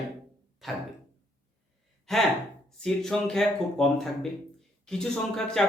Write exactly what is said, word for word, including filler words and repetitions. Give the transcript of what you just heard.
থাকবে। হ্যাঁ, সিট সংখ্যা খুব কম থাকবে, কিছু সংখ্যক।